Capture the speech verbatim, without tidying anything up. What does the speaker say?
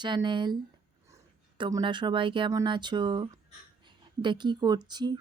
Channel. তোমরা সবাই কেমন আছো? এটা কি করছি?